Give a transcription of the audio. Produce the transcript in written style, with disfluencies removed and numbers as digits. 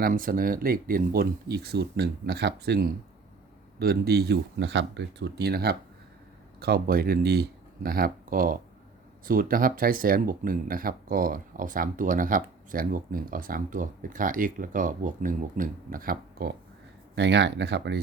นำเสนอเลขเด่นบนอีกสูตรหนึ่งนะครับ ซึ่ง เดินดีอยู่นะครับโดยสูตรนี้นะครับ เข้าบ่อยเดินดีนะครับ ก็ สูตรนะครับใช้แสนบวก1นะครับ ก็เอา 3 ตัวนะครับแสนบวก1เอา 3 ตัวเป็นค่า x แล้วก็บวก1บวก1นะครับ ก็ ง่ายๆนะครับอันนี้